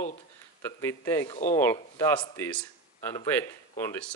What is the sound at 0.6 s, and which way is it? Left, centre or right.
Speech, centre.